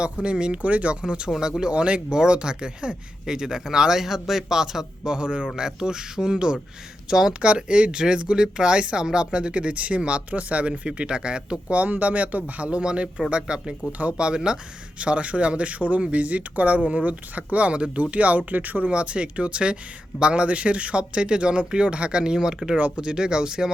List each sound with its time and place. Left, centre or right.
0.0 s speech: right
1.0 s speech: right
1.7 s speech: right
7.4 s speech: right
11.8 s speech: right
18.9 s speech: right